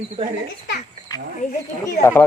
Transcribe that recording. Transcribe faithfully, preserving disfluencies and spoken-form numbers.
टाकला.